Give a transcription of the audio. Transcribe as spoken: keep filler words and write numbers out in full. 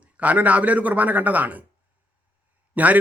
കാരണം രാവിലെ ഒരു കുർബാന കണ്ടതാണ്. ഞാൻ.